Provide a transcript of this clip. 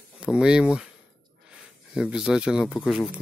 Помиємо і обов'язково покажу.